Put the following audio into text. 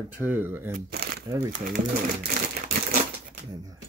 Too, and everything really. And